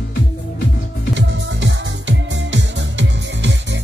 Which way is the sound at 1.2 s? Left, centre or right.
Right.